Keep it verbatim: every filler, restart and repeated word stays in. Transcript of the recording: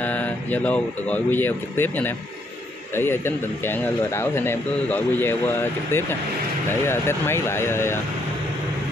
Zalo gọi video trực tiếp nha anh em, để tránh tình trạng lừa đảo thì anh em cứ gọi video trực tiếp nha, để test máy lại rồi.